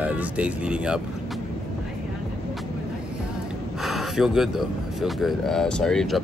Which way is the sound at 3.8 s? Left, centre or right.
Centre.